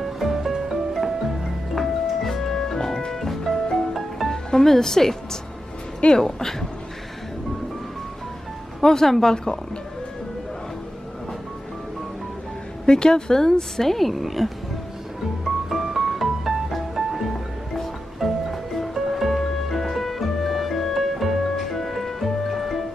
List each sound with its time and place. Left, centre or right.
0.0 s music: centre
4.3 s speech: centre
8.8 s speech: centre
12.8 s speech: centre
15.4 s music: centre